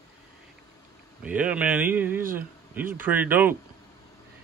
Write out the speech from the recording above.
But yeah, man, these are pretty dope.